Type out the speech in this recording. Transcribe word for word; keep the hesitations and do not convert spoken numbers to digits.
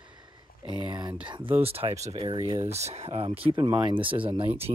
and those types of areas. Um, keep in mind, this is a nineteen.